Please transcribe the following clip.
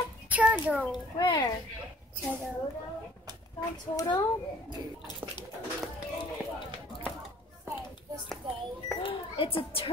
Turtle. Where? Turtle. Found turtle? It's a turtle.